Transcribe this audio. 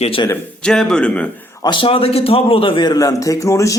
Geçelim. C bölümü. Aşağıdaki tabloda verilen teknoloji